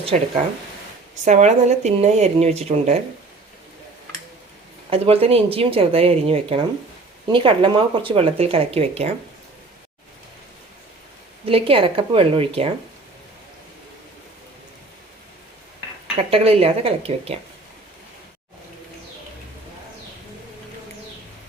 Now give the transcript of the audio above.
മുറിച്ചെടുക്കാം. സവാള നല്ല തിന്നായി അരിഞ്ഞു വെച്ചിട്ടുണ്ട്. അതുപോലെ തന്നെ ഇഞ്ചിയും ചെറുതായി അരിഞ്ഞു വെക്കണം. ഇനി കടലമാവ് കുറച്ച് വെള്ളത്തിൽ കലക്കി വെക്കാം. ഇതിലേക്ക് അരക്കപ്പ് വെള്ളം ഒഴിക്കാം. കട്ടകളില്ലാതെ കലക്കി വെക്കാം.